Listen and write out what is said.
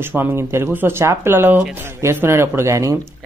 Fish farming in Telugu. So చేప పిల్లలు వేసుకునేటప్పుడు కానీ